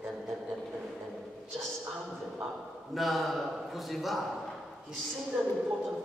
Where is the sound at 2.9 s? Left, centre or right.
Centre.